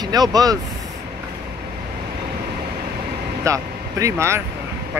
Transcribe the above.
Neobus da Primar.